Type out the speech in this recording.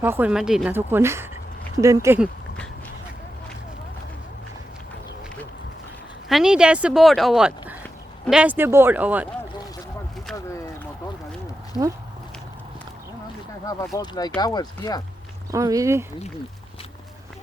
เพราะคนมาดริดนะทุกคน เดินเก่ง Honey, there's the boat or what? There's the boat or what? Ah, son barquitos de motor, cariño. Huh? You can have a boat like ours here. Oh, really? Easy.